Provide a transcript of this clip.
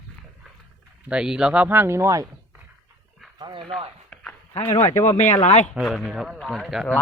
ได้อีกแล้วครับ ห้างนี้น้อย ห้างน้อย ห้างน้อย แต่ว่าแม่หลาย เออ นี่ครับ มันก็